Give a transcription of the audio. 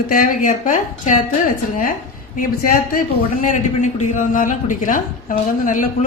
தேவைக்கு ஏற்ப சேர்த்து வச்சுருங்க. நீங்கள் இப்போ சேர்த்து இப்போ உடனே ரெடி பண்ணி குடிக்கிறதுனாலும் குடிக்கலாம். நமக்கு வந்து நல்ல குழு.